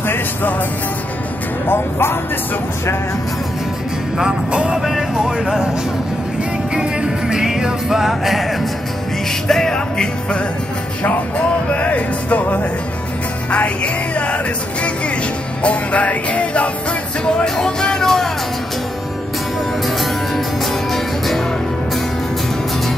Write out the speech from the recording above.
Schneestorm. Und wann die Sonn scheint, dann hab ich alles Glück in mir vereint. Ich steh am Gipfel, schau oben ins Tal. A jeder ist glücklich und a jeder fühlt sich wohl und will nur.